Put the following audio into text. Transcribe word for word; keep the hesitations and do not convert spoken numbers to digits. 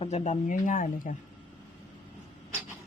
ก็จะดันง่ายๆเลยค่ะ